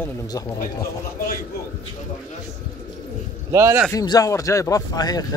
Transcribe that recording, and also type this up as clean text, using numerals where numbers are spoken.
المزهور اللي برفعه؟ لا لا، في مزهور جاي برفعه هيك.